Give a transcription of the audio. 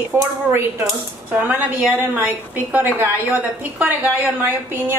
4 burritos. So I'm going to be adding my pico de gallo. The pico de gallo, in my opinion,